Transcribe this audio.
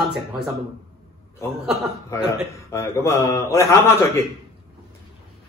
成開心啊嘛。哦，係啊，咁啊，我哋下一 part 再見。